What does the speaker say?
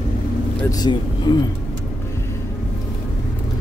Let's see.